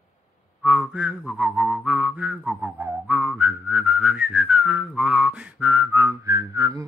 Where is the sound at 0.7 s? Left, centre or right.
Centre; by 6.1 s right.